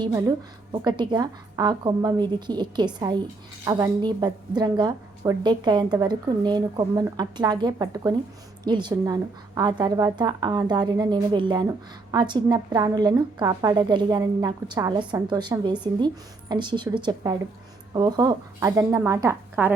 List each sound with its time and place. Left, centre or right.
0.0 s a woman's voice: centre